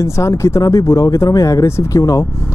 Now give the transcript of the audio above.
इंसान कितना भी बुरा हो, कितना भी एग्रेसिव क्यों ना हो,